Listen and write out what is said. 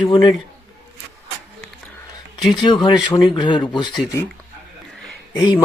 জীবনের তৃতীয় ঘরে শনি গ্রহের উপস্থিতি এই।